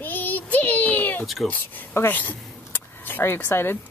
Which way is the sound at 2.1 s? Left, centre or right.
Left.